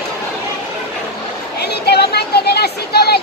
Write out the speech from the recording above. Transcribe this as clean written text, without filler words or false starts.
Eli, te va a mantener así todo el